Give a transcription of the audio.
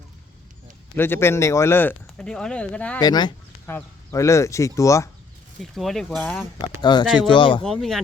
หรือจะเป็นเด็กออยเลอร์ เป็นเด็กออเดอร์ก็ได้ เป็นไหม ครับ ออยเลอร์ฉีกตัว อีกตัวดีกว่า เออฉีกตัววะ ของมีงาน